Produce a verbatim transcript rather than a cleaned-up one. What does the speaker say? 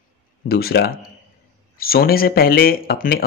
दूसरा, सोने से पहले अपने।